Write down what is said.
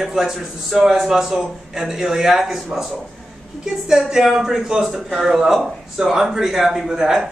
Flexors, the psoas muscle and the iliacus muscle. He gets that down pretty close to parallel, so I'm pretty happy with that.